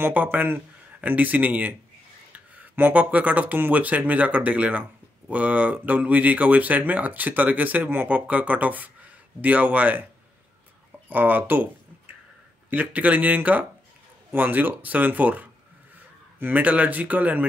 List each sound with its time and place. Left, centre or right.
0.1 s speech: right
11.1 s speech: right
12.6 s a man's voice: right
16.6 s speech: right